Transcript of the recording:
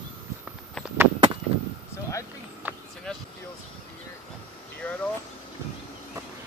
So I think Sinestra feels fear at all.